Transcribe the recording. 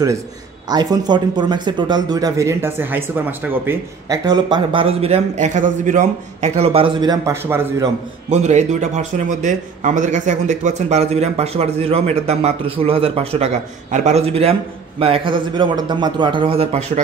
Storage. IPhone 14 pro ম্যাক্সের total দুইটা variant আছে high super master copy. একটা হলো 12 GB RAM 1000 GB ROM, একটা হলো 12 GB RAM 512 GB ROM. বন্ধুরা, এই দুইটা ভার্সনের মধ্যে আমাদের কাছে এখন দেখতে পাচ্ছেন 12 GB RAM 512 GB ROM, এটার দাম মাত্র 16,500 টাকা। আর 12 জিবি র্যাম বা 1000 জিবি রম, ওটার দাম মাত্র 18,500 টাকা।